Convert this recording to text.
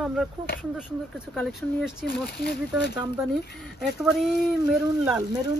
আমরা খুব সুন্দর সুন্দর কিছু কালেকশন নিয়ে এসেছি। মসলিনের ভিতরে জামদানি, একেবারেই মেরুন লাল, মেরুন।